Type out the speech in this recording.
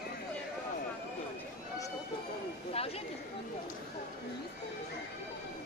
Даже.